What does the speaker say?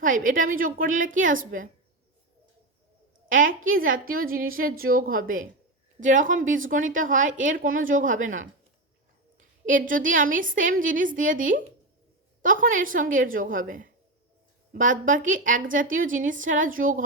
5, এটা আমি যোগ করলে কি আসবে? একই জাতীয় জিনিসের যোগ হবে। যেরকম বীজগণিতে হয়, এর কোনো যোগ হবে না। এর যদি আমি সেম জিনিস দিয়ে দিই, তখন এর সঙ্গে এর যোগ হবে, বাদ বাকি এক জাতীয় জিনিস ছাড়া যোগ।